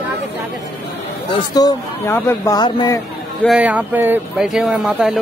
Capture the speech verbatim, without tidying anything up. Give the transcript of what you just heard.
दोस्तों यहाँ पे बाहर में जो है यहाँ पे बैठे हुए हैं माता लोग।